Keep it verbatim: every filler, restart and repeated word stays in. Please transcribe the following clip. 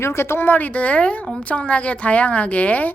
이렇게 똥머리들 엄청나게 다양하게.